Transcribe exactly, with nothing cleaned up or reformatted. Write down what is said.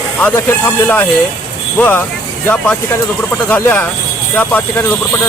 आज अखेर थांबलेला आहे व ज्या पाच ठिकाणी झोपडपट्ट्या झाल्या, त्या पाच ठिकाणी झोपडपट्ट्या.